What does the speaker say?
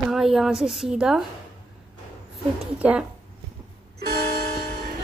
हाँ यहाँ से सीधा, फिर ठीक है।